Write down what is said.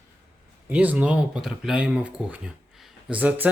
І знову потрапляємо в кухню. За це.